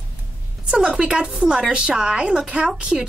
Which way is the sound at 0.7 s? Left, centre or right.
Centre.